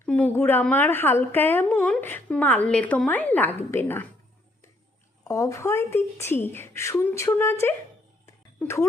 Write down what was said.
মুগুর আমার হালকা এমন, মারলে তোমায় লাগবে না। অভয় দিচ্ছি, শুনছ না যে?